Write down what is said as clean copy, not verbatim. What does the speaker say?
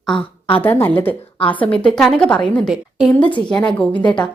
ആ, അതാ നല്ലത്. ആ സമയത്ത് കനക പറയുന്നുണ്ട്, എന്ത് ചെയ്യാനാ ഗോവിന്ദേട്ടാ,